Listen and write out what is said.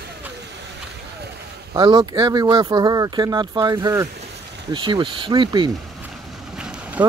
I look everywhere for her, cannot find her. She was sleeping.